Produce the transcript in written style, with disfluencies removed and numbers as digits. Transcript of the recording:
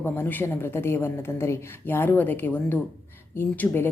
ಒಬ್ಬ ಮನುಷ್ಯನ ಮೃತದೇಹವನ್ನು ತಂದರೆ ಯಾರೂ ಅದಕ್ಕೆ ಒಂದು ಇಂಚು ಬೆಲೆ.